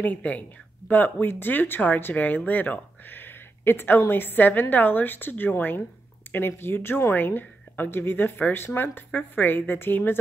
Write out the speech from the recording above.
Anything, but we do charge very little. It's only $7 to join, and if you join, I'll give you the first month for free. The team is